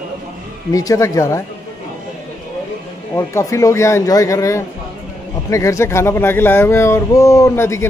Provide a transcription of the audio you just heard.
नीचे तक जा रहा है और काफ़ी लोग यहाँ एंजॉय कर रहे हैं, अपने घर से खाना बना के लाए हुए हैं। और वो नदी के।